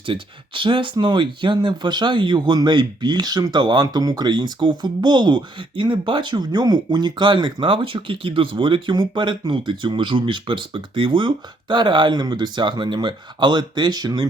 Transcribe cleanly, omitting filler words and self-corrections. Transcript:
Чесно, я не вважаю його найбільшим талантом українського футболу і не бачу в ньому унікальних навичок, які дозволять йому перетнути цю межу між перспективою та реальними досягненнями. Але те, що ним